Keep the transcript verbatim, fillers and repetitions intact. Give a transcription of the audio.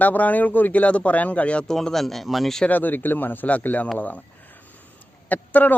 പ്രാണികൾക്ക് ഒരിക്കലും അത് പറയാൻ കഴിയാത്തതുകൊണ്ട് തന്നെ മനുഷ്യരതൊരിക്കലും മനസ്സിലാക്കില്ല എന്നുള്ളതാണ്. എത്ര.